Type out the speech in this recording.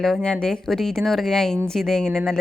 ഞാൻ ദേ ഒരു 200 ഗ്രാം ഇഞ്ചി ഇതേ ഇങ്ങനെ നല്ല